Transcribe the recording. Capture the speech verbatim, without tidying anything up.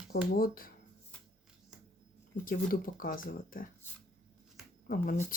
колод, які буду показувати. Ну, в мене.